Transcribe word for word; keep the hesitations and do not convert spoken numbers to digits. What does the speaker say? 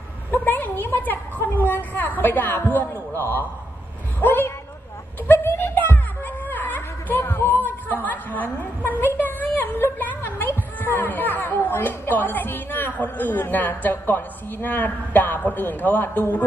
รูปร่างอย่างนี้มาจากคนในเมืองค่ะคน ไปด่าเพื่อนหนูเหรอ อุ้ยไม่ได้ด่านะคะแค่พูดค่ะว่า ด่าฉัน มันไม่ได้อะมันรูปร่างมันไม่ผ่านค่ะคุณ ก่อนชี้หน้าคนอื่นนะจะก่อนชี้หน้าด่าคนอื่นเขาว่าดู